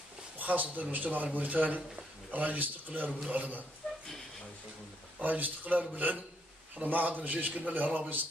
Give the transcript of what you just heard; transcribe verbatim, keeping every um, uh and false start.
وخاصة المجتمع الموريتاني راي استقلاله بالعلماء، راي استقلاله بالعلم. إحنا ما عندنا جيش كلمة اللي هرب.